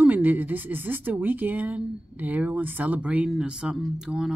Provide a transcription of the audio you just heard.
Is this the weekend that everyone's celebrating or something going on?